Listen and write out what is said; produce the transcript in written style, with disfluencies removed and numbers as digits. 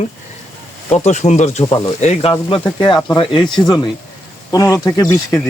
কত সুন্দর ঝোপালো এই গাছগুলো থেকে আপনারা এই সিজনে 15 থেকে 20 কেজি।